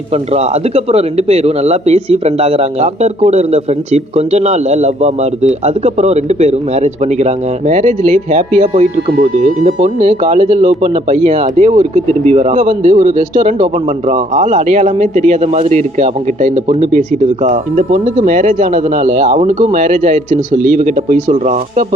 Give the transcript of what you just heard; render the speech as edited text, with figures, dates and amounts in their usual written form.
பண்றான். அதுக்கப்புறம் ரெண்டு பேரும் நல்லா பேசி ஃப்ரெண்ட் ஆகுறாங்க. டாக்டர் கூட இருந்த ஃப்ரெண்ட்ஷிப் கொஞ்ச நாள்ல லவ்வா மாறுது. அதுக்கப்புறம் ரெண்டு பேரும் மேரேஜ் பண்ணிக்கிறாங்க. மேரேஜ் லைஃப் ஹாப்பியா போயிட்டு இருக்கும்போது இந்த பொண்ணு காலேஜில் லவ் பண்ண பையன் அதே ஊருக்கு திரும்பி வரான். அங்க வந்து ஒரு ரெஸ்டாரண்ட் ஓபன் பண்றான். ஆள் அடையாளமே தெரியாத மாதிரி இருக்கு அவன்கிட்ட இந்த பொண்ணு பேசிட்டு இருக்கா. இந்த பொண்ணுக்கு மேரேஜ் ஆனதுனால அவனுக்கும் மேரேஜ் ஆயிடுச்சுன்னு சொல்லி இவகிட்ட போய் சொல்றான்.